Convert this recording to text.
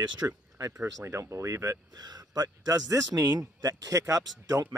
Is true. I personally don't believe it. But does this mean that kick-ups don't